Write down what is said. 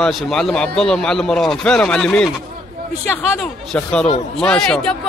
ماشي المعلم عبد الله المعلم مروان، فين يا معلمين؟ في الشخرون. شخرون ماشي.